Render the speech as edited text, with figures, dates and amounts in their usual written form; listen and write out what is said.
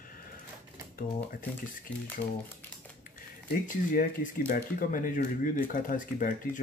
तो I think इसकी जो एक चीज़ ये है कि इसकी बैटरी का मैंने जो रिव्यू देखा था, इसकी बैटरी जो